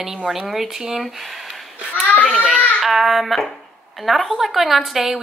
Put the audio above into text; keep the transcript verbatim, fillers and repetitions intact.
Mini morning routine. But anyway, um, not a whole lot going on today.